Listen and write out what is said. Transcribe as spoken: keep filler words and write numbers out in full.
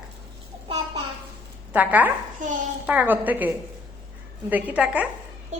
টাকা? টাকা কোত্থেকে? দেখি টাকা।